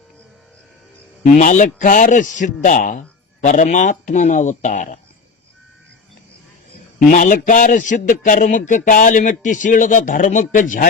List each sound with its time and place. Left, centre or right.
1.2 s a man's voice: left
7.1 s a man's voice: left